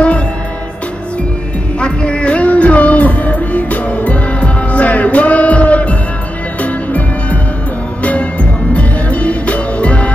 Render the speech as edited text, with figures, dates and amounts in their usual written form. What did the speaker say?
I can't hear you. Say what?